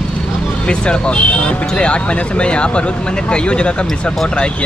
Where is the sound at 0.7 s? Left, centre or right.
Left.